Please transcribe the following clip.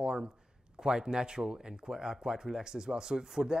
Arm quite natural and quite relaxed as well. So for that.